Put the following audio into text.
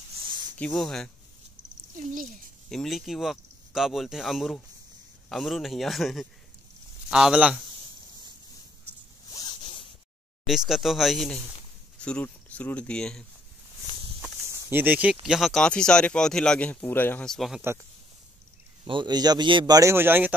कि वो है इमली है। इमली की वो क्या बोलते हैं, अमरू, अमरू नहीं यार, आंवला। इसका तो है ही नहीं, शुरू दिए हैं। ये देखिए यहाँ काफ़ी सारे पौधे लगे हैं पूरा यहाँ से वहाँ तक। बहुत जब ये बड़े हो जाएंगे तब।